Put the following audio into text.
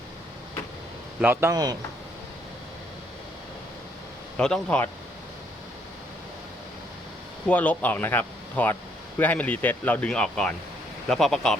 เราต้องถอด ขั้วลบออกนะครับ ถอดเพื่อให้มัน reset เราดึงออกก่อน แล้วพอประกอบ